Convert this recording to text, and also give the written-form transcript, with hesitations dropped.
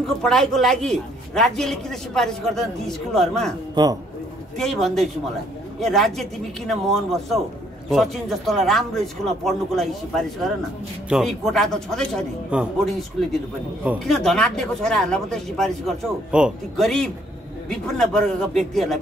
पढाइको लागि राज्यले किन सिफारिस गर्दैन ती स्कुलहरूमा? त्यही भन्दैछु मलाई। ए राज्य तिमी किन मौन बस्छौ? सचिन जस्तोलाई राम्रो स्कुलमा पढ्नुको लागि सिफारिस गर न। फ्री कोटा त छँदैछ नि बोर्डिङ स्कुलले दिनु पनि। किन धनाढ्यको छोराहरूलाई मात्रै सिफारिस गर्छौ? ती गरिब विपन्न वर्गका व्यक्तिहरूलाई।